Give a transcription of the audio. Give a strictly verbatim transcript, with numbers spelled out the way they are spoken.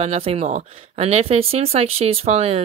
Nothing more. And if it seems like she's falling.